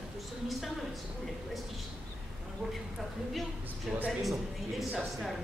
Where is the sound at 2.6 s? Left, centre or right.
Centre.